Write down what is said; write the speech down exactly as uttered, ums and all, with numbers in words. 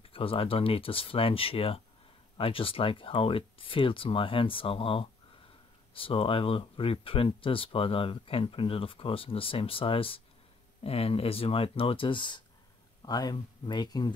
Because I don't need this flange here. I just like how it feels in my hand somehow. So I will reprint this, but I can print it of course in the same size. And as you might notice, I'm making